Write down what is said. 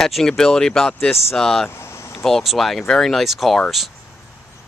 Catching ability about this Volkswagen. Very nice cars.